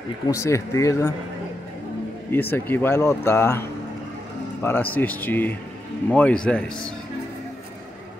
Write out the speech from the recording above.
E com certeza isso aqui vai lotar para assistir Moisés.